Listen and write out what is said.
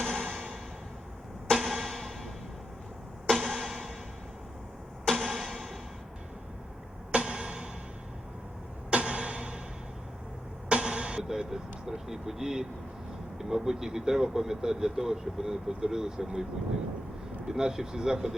Пам'ятаєте страшні події, і, мабуть, їх і треба пам'ятати для того, щоб вони не повторилися в майбутньому. І наші всі заходи.